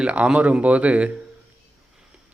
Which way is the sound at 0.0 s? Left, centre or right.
Centre.